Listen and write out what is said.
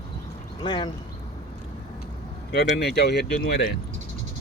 แม่น แล้วเดี๋ยวนี้เจ้าเฮ็ดอยู่หน่วยใด?